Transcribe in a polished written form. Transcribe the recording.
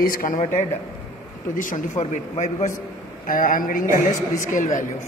Is converted to this 24 bit. Why? Because I am getting the less prescale value.